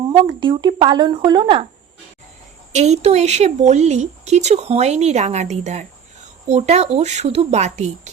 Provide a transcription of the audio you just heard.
সম্যক ডিউটি পালন হলো না। এই তো এসে বললি কিছু হয়নি রাঙা দিদার, ওটা ওর শুধু বাতিক।